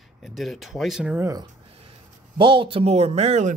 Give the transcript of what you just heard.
And did it twice in a row. Baltimore, Maryland.